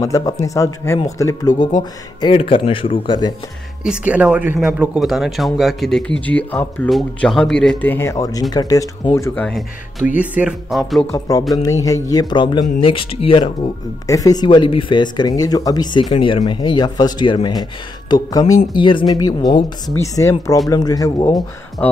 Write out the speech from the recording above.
मतलब अपने साथ जो है मुख्तलिफ लोगों को ऐड करना शुरू कर दें। इसके अलावा जो है मैं आप लोग को बताना चाहूँगा कि देखिए जी, आप लोग जहाँ भी रहते हैं और जिनका टेस्ट हो चुका है तो ये सिर्फ आप लोग का प्रॉब्लम नहीं है, ये problem next year FSc वाली भी फेस करेंगे जो अभी सेकंड ईयर में है या फर्स्ट ईयर में है। तो कमिंग ईयर्स में भी वो भी सेम प्रॉब्लम जो है वो।